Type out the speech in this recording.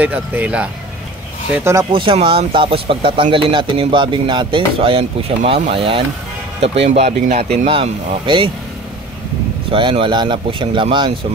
At tela. So ito na po siya, ma'am. Tapos pagtatanggalin natin yung bobbin natin. So ayan po siya, ma'am. Ayan. Ito po yung bobbin natin, ma'am. Okay. So ayan, wala na po siyang laman. So